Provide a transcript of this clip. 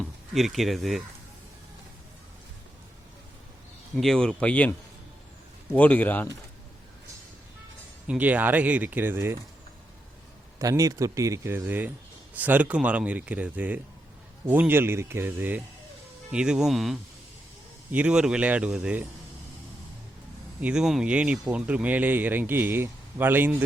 இருக்கிறது. இங்கே ஒரு பையன் ஓடுகிறான். இங்கே அறைகள் இருக்கிறது. தண்ணீர் தொட்டி இருக்கிறது. சறுக்கு மரம் இருக்கிறது. ஊஞ்சல் இருக்கிறது. இதுவும் இருவர் விளையாடுவது. இதுவும் ஏணி போன்று மேலே இறங்கி வளைந்து.